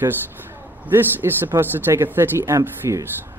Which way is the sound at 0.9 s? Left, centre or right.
Right.